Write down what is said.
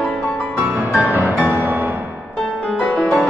(no speech)